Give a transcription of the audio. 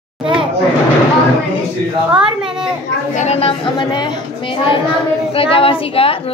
और मैंने मेरा नाम अमन है, मैंने प्रजावासी का।